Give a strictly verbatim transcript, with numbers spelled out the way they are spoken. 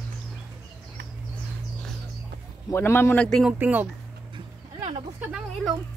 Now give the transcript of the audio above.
Mo naman mo nagtingog-tingog. Ala, nabuskad na mong ilong.